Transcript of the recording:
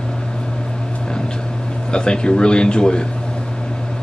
And I think you'll really enjoy it.